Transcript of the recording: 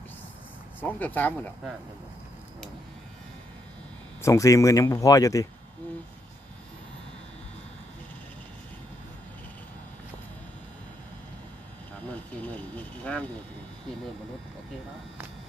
สองเกือบสามหมดแล้ว น่าเห็นบ่ ส่ง40,000ยังบ่พออยู่ติ อืม30,000 40,000อยู่งามอยู่40,000บรรลุโอเคแล้ว